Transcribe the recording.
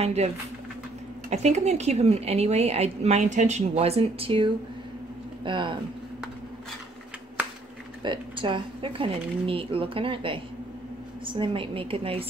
Kind of, I think I'm going to keep them anyway. My intention wasn't to, but they're kind of neat looking, aren't they? So they might make a nice